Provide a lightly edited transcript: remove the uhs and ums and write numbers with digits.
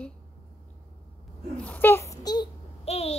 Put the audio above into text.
58.